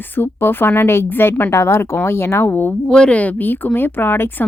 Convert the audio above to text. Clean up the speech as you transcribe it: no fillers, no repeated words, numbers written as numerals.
Super fun and எக்ஸைட்மெண்ட்டாக தான் இருக்கும். ஏன்னா ஒவ்வொரு வீக்குமே ப்ராடக்ட்ஸை.